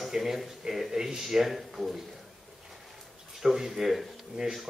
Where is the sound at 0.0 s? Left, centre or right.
Centre.